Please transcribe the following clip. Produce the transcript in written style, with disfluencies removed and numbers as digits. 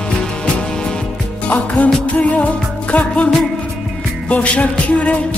Akıntıya kapılıp boşa kürek.